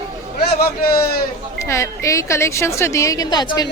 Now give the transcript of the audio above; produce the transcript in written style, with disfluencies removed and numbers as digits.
হ্যাঁ, এই কালেকশনসটা দিয়ে কিন্তু আজকের।